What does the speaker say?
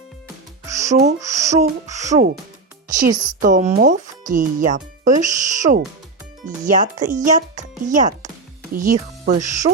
Шу, шу, шу. Чистомовки я пишу. Ят, ят, ят. Їх пишу.